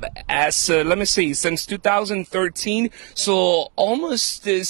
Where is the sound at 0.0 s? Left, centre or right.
Centre.